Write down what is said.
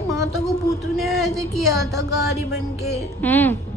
माता को भूतों ने ऐसे किया था गाड़ी बन के।